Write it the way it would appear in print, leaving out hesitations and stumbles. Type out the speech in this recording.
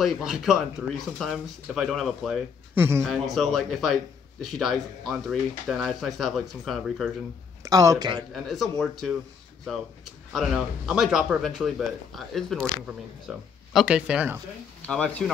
Play Vodka on 3 sometimes if I don't have a play. And so like if she dies on 3, then it's nice to have like some kind of recursion. Oh, okay. Back. And it's a ward too, so I don't know. I might drop her eventually, but it's been working for me. So. Okay, fair enough. I have 2.